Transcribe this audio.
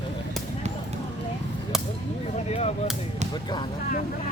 คนเดียวเบอร์ 4 เบอร์กลางนะ